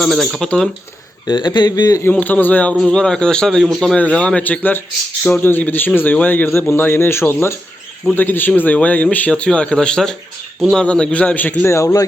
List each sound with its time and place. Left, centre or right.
0.0 s a man's voice: centre
1.3 s speech: left
2.2 s a man's voice: left
2.8 s a man's voice: centre
3.9 s a man's voice: centre
11.7 s speech: left